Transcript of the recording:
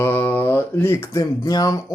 Лік тим дням.